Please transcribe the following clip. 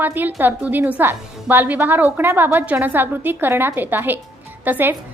तरतुदीनुसार बालविवाह रोखण्याबाबत जनजागृती करण्यात येत आहे. तसेच.